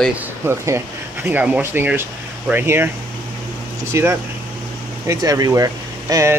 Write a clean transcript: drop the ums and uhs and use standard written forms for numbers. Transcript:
Look here, I got more stingers right here. You see that? It's everywhere. And